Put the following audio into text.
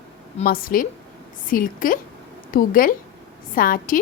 Muslin, silk, തുകൽ, satin.